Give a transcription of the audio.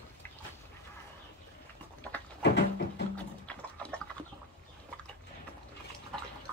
(no speech)